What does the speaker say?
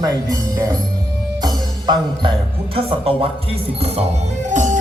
ในดินแดนนี้ ตั้งแต่พุทธศตวรรษที่ 12